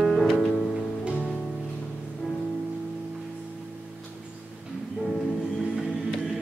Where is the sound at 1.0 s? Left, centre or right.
Right.